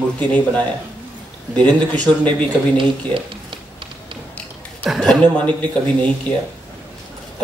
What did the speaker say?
मूर्ति नहीं बनाया, वीरेंद्र किशोर ने भी कभी नहीं किया, धन्य मानिक ने कभी नहीं किया।